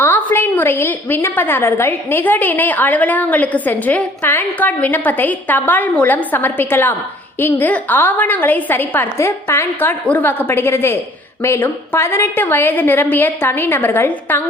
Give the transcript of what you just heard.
Offline முறையில் விண்ணப்பதாரர்கள் நிகட் இணை அலுவலகங்களுக்கு சென்று பான் கார்டு விண்ணப்பத்தை தபால் மூலம் சமர்ப்பிக்கலாம். இங்கு ஆவணங்களை சரிபார்த்து பான் கார்டு உருவாக்கப்படுகிறது. மேலும் 18 வயது நிரம்பிய தனிநபர்கள்.